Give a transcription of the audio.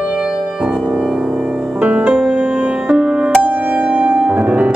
(no speech)